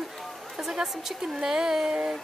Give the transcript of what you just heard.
Because I got some chicken legs.